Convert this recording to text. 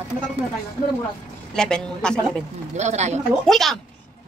Natapos na tayo. Ano na oras? 11, past 11. Di ba tayo? Huli ka!